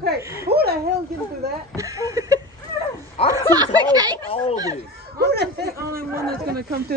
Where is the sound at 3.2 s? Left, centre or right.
Left.